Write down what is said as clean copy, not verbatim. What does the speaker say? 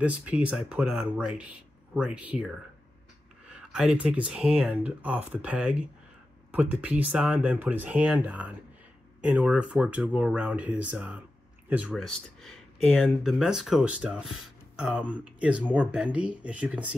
This piece I put on right here. I had to take his hand off the peg, put the piece on, then put his hand on in order for it to go around his wrist. And the Mezco stuff is more bendy, as you can see.